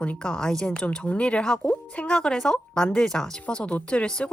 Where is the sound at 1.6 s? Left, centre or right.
Left.